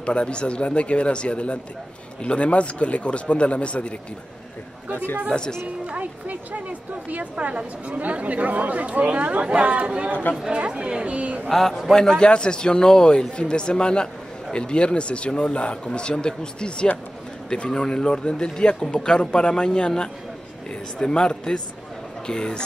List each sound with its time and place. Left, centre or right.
0.0 s a man's voice: left
4.9 s a woman's voice: left
5.3 s speech: left
5.9 s music: right
7.1 s speech: right
11.1 s speech: right
11.4 s a man's voice: centre; by 19.9 s left
21.0 s speech: left